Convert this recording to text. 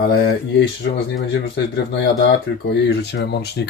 Ale jej szczerze mówiąc nie będziemy rzucać drewnojada, tylko jej rzucimy mącznika.